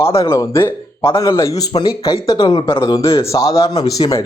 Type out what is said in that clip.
பாடல்களை வந்து படங்களில் யூஸ் பண்ணி கைத்தட்டல்கள் பெறது வந்து சாதாரண விஷயமாயிடுச்சு.